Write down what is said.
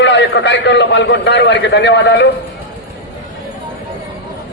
కూడా ఈ యొక్క కార్యక్రమంలో పాల్గొంటున్నారు. వారికి ధన్యవాదాలు.